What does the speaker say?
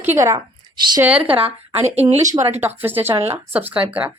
नक्की करा, शेअर करा आणि इंग्लिश मराठी टॉकफेस्ट या चॅनलला सबस्क्राईब करा.